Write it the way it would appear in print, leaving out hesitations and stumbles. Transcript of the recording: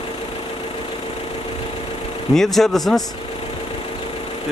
Niye dışarıdasınız?